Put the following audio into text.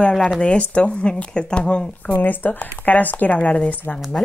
Voy a hablar de esto, que está con esto, que ahora os quiero hablar de esto también, ¿vale?